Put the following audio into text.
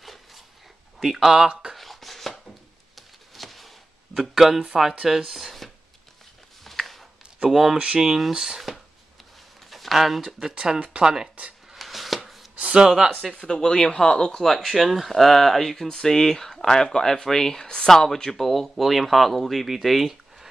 The Ark, the Gunfighters, the War Machines, and the 10th Planet. So that's it for the William Hartnell collection. As you can see, I have got every salvageable William Hartnell DVD.